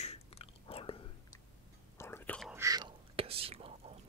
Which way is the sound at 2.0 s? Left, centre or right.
Centre.